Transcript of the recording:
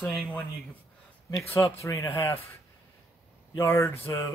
Thing when you mix up 3.5 yards of